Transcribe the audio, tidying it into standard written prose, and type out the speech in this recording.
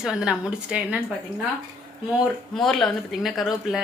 வந்து நான் முடிச்சிட்டேன். என்னன்னு பார்த்தீங்கன்னா மோரில் வந்து பார்த்தீங்கன்னா கருவேப்பிலை,